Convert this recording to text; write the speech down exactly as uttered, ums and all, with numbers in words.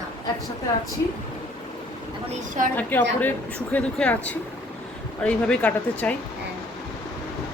একসাথে আছি, এখন ঈশ্বর একে অপরের সুখে দুঃখে আছি, আর এইভাবেই কাটাতে চাই। হ্যাঁ।